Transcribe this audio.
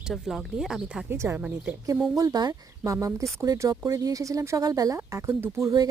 একটা ভ্লগ নিয়ে। আমি থাকি জার্মানিতে। মঙ্গলবার মামামকে স্কুলে ড্রপ করে দিয়ে এসেছিলাম সকালবেলা, এখন দুপুর হয়ে।